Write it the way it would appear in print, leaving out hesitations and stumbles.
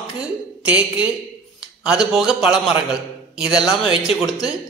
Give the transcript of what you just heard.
தேக்கு, அது போக பல மரங்கள் இதெல்லாமே வச்சு கொடுத்து.